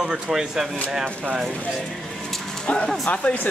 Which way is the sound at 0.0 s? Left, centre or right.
Centre.